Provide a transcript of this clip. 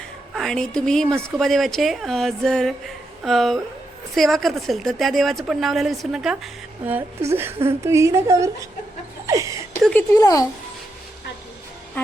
आणि तुम्ही म्हस्कोबा देवाचे जर सेवा करत असेल तर त्या देवाचं पण नाव लिहायला विसरू नका. तुझं तू ही नका बरं. तू कितवीला आहे?